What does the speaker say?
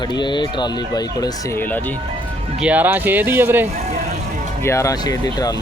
کھڑی ہے ایہہ ٹرالی بائی کولے سیل آ جی۔ 11 6 دی ہے ویرے، 11 6 دی ٹرالی۔